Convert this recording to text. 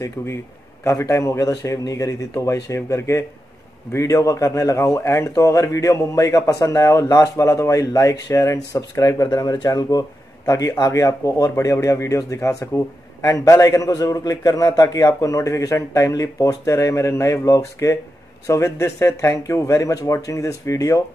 क्योंकि काफ़ी टाइम हो गया था शेव नहीं करी थी, तो भाई शेव करके वीडियो का करने लगा हूँ एंड। तो अगर वीडियो मुंबई का पसंद आया हो लास्ट वाला, तो भाई like share and subscribe कर देना मेरे चैनल को, ताकि आगे आपको और बढ़िया बढ़िया वीडियोस दिखा सकूँ। And bell icon को ज़रूर क्लिक करना ताकि आपको नोटिफिकेशन टाइमली पहुँचते रहे मेरे नए व्लॉग्स के। So with this say thank you very much watching this video.